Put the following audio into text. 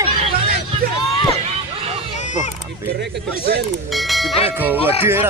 Wah, Kipere kegedean. Kipere gede.